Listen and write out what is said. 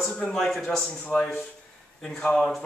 What's it been like adjusting to life in college?